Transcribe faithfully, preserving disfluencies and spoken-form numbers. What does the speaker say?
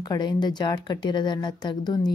ಕಡೆಯಿಂದ ಜಾಡ್ ಕಟ್ಟಿರೋದೆಲ್ಲ ತೆಗೆದು.